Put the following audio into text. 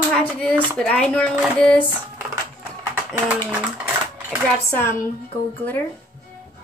Have to do this, but I normally do this. I grab some gold glitter.